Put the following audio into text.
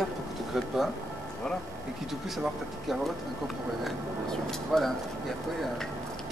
Pour que tu ne crèves pas. Voilà. Et que tu puisses avoir ta petite carotte incorporée. Bien sûr. Voilà. Et après.